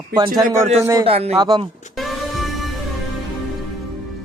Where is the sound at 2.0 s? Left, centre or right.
Centre.